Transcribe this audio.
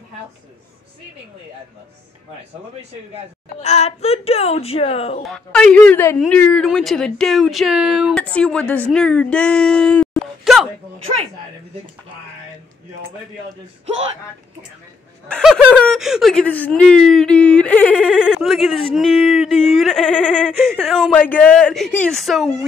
Houses seemingly endless. Alright, so let me show you guys. At the dojo. I heard that nerd went to the dojo. Let's see what this nerd does. Go! Train! Everything's fine. You know, maybe I'll just... God damn it. Look at this nerd, dude. Look at this nerd, dude. Oh my god, he's so weird.